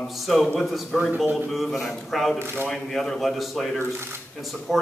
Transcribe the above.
So with this very bold move, and I'm proud to join the other legislators in supporting.